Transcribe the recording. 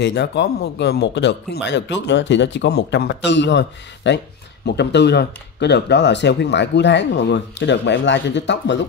Thì nó có một cái đợt khuyến mãi đợt trước nữa thì nó chỉ có 134 thôi. Đấy, 140 thôi. Cái đợt đó là sale khuyến mãi cuối tháng mọi người. Cái đợt mà em live trên TikTok mà lúc.